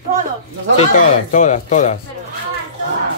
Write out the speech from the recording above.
Todos. Sí, todas, todas, todas.